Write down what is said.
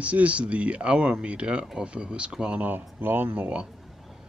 This is the hour meter of a Husqvarna lawnmower.